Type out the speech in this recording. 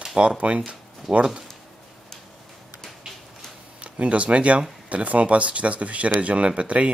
PowerPoint, Word, Windows Media. Telefonul poate să citească fișiere de genul MP3,